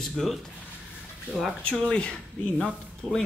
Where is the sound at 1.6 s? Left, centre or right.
Centre.